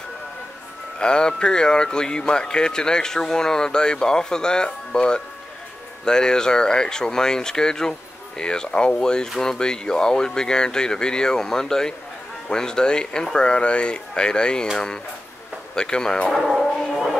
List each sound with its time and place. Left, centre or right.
0.9 s speech: centre
15.7 s speech: centre
16.3 s a sound: centre